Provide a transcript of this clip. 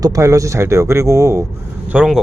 오토파일럿이 잘 돼요. 그리고 저런 거.